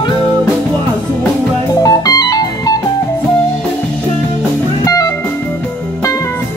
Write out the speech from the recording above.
It was alright.